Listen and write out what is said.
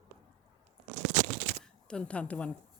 ต้นทานตะวัน